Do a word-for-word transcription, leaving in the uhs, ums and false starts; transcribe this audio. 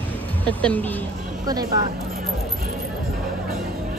Let them be. Go bought.